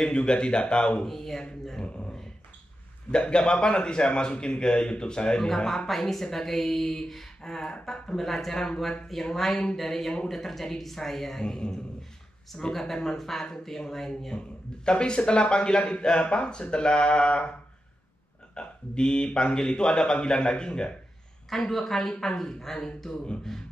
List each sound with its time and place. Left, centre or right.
0.0 s a man's voice: left
1.0 s speech: centre
3.1 s a man's voice: left
5.9 s speech: centre
11.4 s a man's voice: centre
14.9 s a man's voice: left
18.5 s a man's voice: left
21.5 s speech: centre